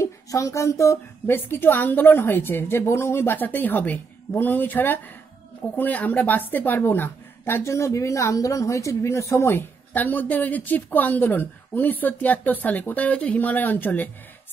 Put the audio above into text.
সংক্রান্ত বেশ কিছু আন্দোলন হয়েছে যে বনভূমি বাঁচাতেই হবে, বনভূমি ছাড়া কখনোই আমরা বাঁচতে পারবো না, তার জন্য বিভিন্ন আন্দোলন হয়েছে বিভিন্ন সময়। তার মধ্যে রয়েছে চিপকো আন্দোলন 1973 সালে, কোথায় হয়েছে? হিমালয় অঞ্চলে।